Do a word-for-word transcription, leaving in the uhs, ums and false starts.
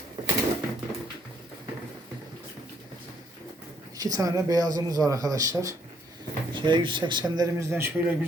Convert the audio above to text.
İki tane beyazımız var arkadaşlar. C yüz seksenlerimizden şöyle güzel.